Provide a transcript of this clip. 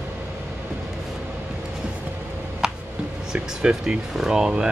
$650 for all of that.